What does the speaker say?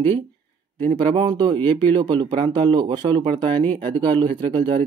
దీని ప్రభావంతో ఏపీలో పలు ప్రాంతాల్లో వర్షాలు పడతాయని అధికారులు హెచ్చరికలు జారీ.